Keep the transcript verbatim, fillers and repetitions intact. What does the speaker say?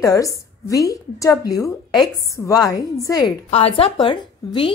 Letters V W X Y Z. आज आपण V.